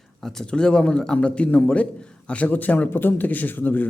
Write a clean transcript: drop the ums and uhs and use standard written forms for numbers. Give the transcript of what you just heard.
আচ্ছা, চলে যাবো আমরা 3 নম্বরে। আশা করছি আমরা প্রথম থেকে শেষ পর্যন্ত ভিডিও।